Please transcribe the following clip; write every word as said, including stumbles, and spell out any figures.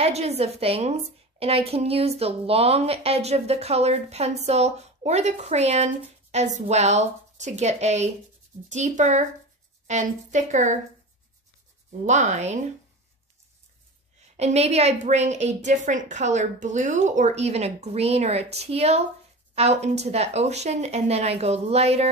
Edges of things, and I can use the long edge of the colored pencil or the crayon as well to get a deeper and thicker line. And maybe I bring a different color blue or even a green or a teal out into that ocean, and then I go lighter.